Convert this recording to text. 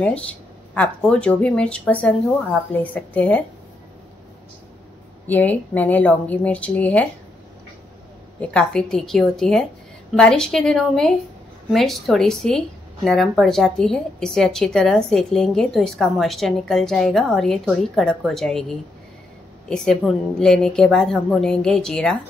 मिर्च, आपको जो भी मिर्च पसंद हो आप ले सकते हैं। ये मैंने लौंगी मिर्च ली है, ये काफ़ी तीखी होती है। बारिश के दिनों में मिर्च थोड़ी सी नरम पड़ जाती है, इसे अच्छी तरह सेक लेंगे तो इसका मॉइस्चर निकल जाएगा और ये थोड़ी कड़क हो जाएगी। इसे भून लेने के बाद हम भुनेंगे जीरा।